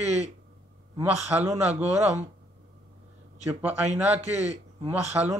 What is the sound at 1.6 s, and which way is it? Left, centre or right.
Speech, right.